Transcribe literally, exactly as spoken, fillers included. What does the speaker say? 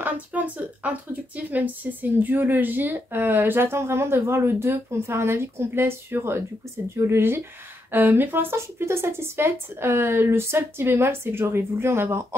Un petit peu introductif, même si c'est une duologie. Euh, j'attends vraiment de voir le deux pour me faire un avis complet sur euh, du coup cette duologie. Euh, mais pour l'instant je suis plutôt satisfaite. Euh, le seul petit bémol, c'est que j'aurais voulu en avoir